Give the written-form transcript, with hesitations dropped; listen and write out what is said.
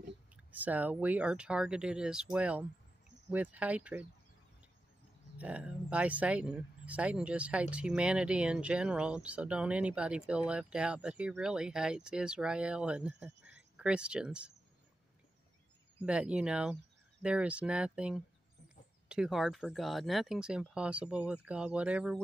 So we are targeted as well with hatred by Satan. Satan just hates humanity in general, so don't anybody feel left out, but he really hates Israel and Christians. But, you know, there is nothing too hard for God. Nothing's impossible with God. Whatever